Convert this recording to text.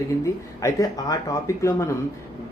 జరిగింది. అయితే ఆ టాపిక్లో మనం